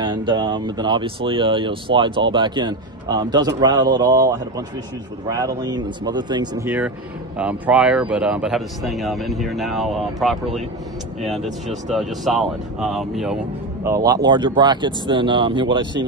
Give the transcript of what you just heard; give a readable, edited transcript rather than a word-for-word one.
And then obviously, slides all back in. Doesn't rattle at all. I had a bunch of issues with rattling and some other things in here prior, but have this thing in here now properly, and it's just solid. A lot larger brackets than what I've seen.